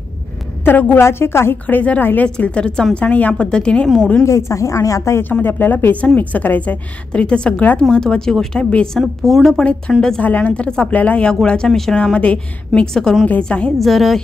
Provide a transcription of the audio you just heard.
तर गुळाचे काही खडे जर राहिले असतील तर चमचाने या पद्धतीने मोडून घ्यायचं आहे आणि आता याच्यामध्ये आपल्याला बेसन मिक्स करायचं आहे. तर इथे सगळ्यात महत्त्वाची गोष्ट आहे, बेसन पूर्णपणे थंड झाल्यानंतरच आपल्याला या गुळाच्या मिश्रणामध्ये मिक्स करून घ्यायचं आहे. जर